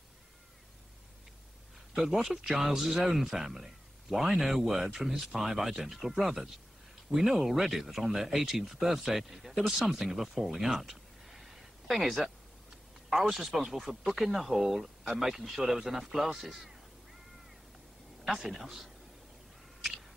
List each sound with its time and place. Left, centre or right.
2.0 s speech: centre
18.2 s speech: centre